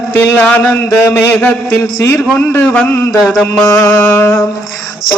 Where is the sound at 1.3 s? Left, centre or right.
Left.